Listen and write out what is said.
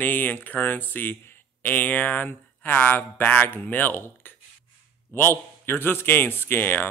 Canadian currency and have bagged milk, well, you're just getting scammed.